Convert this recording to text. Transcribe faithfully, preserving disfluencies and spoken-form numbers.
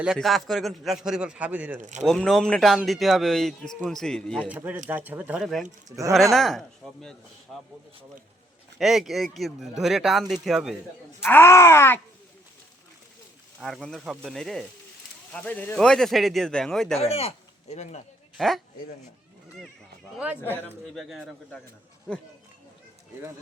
কাজ করে কিন্তু শরীর সাপে ধরেছে। অমনে অমনে টান দিতে হবে ওই স্কুনসির ইয়ে। ধরে ব্যাংক। ধরে না, এই এই কি ধরে টান দিতে হবে। আর কোনো শব্দ নেই রে। সাপে ধরে। ওই যে ছেড়ে দিয়েছ ব্যাং, ওই দে ব্যাং। এই ব্যাং না। হ্যাঁ। এই ব্যাং না। এই ব্যাং।